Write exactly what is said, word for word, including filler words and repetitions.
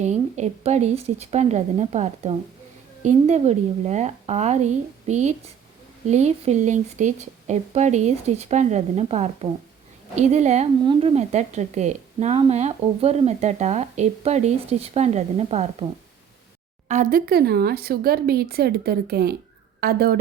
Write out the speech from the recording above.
எப்படி ஸ்டிச் பண்ணுறதுன்னு பார்த்தோம். இந்த வீடியோவில் ஆரி beads leaf filling stitch எப்படி ஸ்டிச் பண்ணுறதுன்னு பார்ப்போம். இதில் மூன்று மெத்தட் இருக்குது. நாம் ஒவ்வொரு மெத்தட்டாக எப்படி ஸ்டிச் பண்ணுறதுன்னு பார்ப்போம். அதுக்கு நான் சுகர் பீட்ஸ் எடுத்திருக்கேன். அதோட.